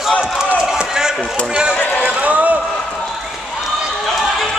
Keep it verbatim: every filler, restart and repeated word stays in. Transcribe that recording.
Fint.